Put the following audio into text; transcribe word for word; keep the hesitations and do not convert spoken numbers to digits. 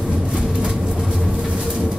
(no speech)